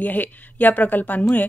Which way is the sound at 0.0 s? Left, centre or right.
Left.